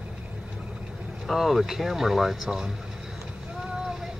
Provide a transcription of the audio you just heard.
Oh, the camera light's on.